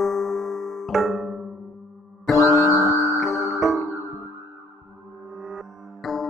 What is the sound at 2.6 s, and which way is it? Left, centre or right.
Music, left.